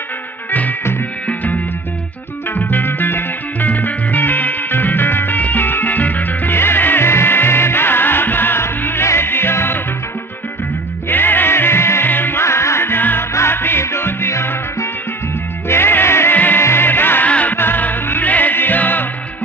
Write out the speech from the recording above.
Nyerere baba mlezi, Nyerere mwana mapinduzi, Nyerere baba mlezi.